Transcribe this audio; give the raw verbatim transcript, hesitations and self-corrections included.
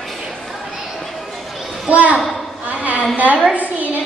Well, I have never seen it.